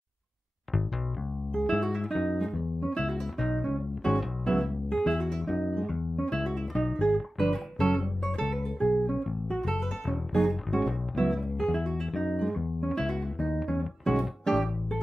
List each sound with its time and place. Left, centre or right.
1.6 s music: centre
6.1 s guitar: centre
7.4 s music: centre
8.5 s guitar: centre
8.9 s music: centre
10.8 s guitar: centre
12.4 s music: centre
12.9 s guitar: centre
13.7 s music: centre